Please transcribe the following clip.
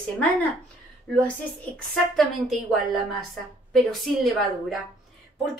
Semana lo haces exactamente igual la masa, pero sin levadura. ¿Por